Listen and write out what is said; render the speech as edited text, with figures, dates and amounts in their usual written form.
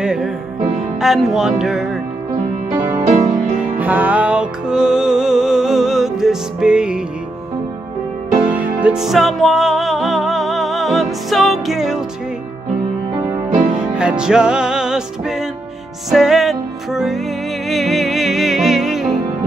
And wondered, how could this be that someone so guilty had just been set free?